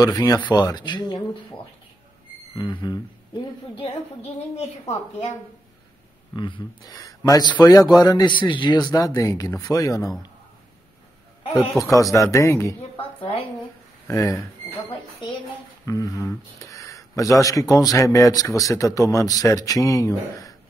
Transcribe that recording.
Vinha forte. Vinha muito forte. Uhum. E não podia nem mexer com a perna. Uhum. Mas foi agora nesses dias da dengue, não foi ou não? Foi por causa da dengue? Dia para trás, né? É. Agora vai ser, né? Uhum. Mas eu acho que com os remédios que você está tomando certinho,